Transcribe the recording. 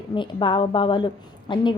మీ భావభావాలు అన్నీ.